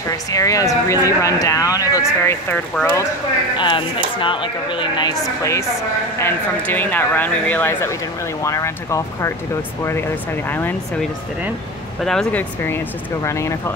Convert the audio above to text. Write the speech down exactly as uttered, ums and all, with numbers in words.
Tourist area is really run down. It looks very third world. Um, it's not like a really nice place. And from doing that run, we realized that we didn't really want to rent a golf cart to go explore the other side of the island, so we just didn't. But that was a good experience just to go running, and I felt